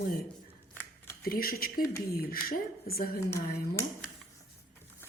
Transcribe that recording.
Ми трішечки більше загинаємо.